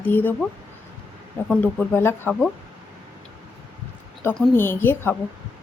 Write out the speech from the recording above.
দিয়ে দেবো। যখন দুপুরবেলা খাবো তখন নিয়ে গিয়ে খাবো।